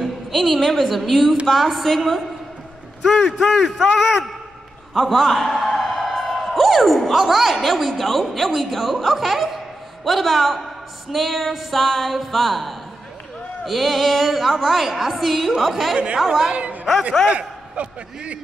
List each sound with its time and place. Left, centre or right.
0.0 s a woman's voice: centre
5.8 s music: centre
6.3 s a woman's voice: centre
17.3 s a man's voice: right